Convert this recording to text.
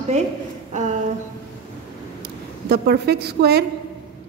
पे the perfect square.